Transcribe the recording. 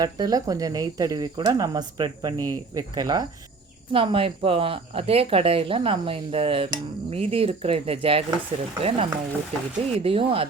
தட்டில் கொஞ்சம் நெய் தடவி கூட நம்ம ஸ்ப்ரெட் பண்ணி வைக்கலாம். நம்ம இப்போ அதே கடாயில் நம்ம இந்த மீதி இருக்கிற இந்த ஜாகரி சிரப்பை நம்ம ஊற்றிக்கிட்டு இதையும்.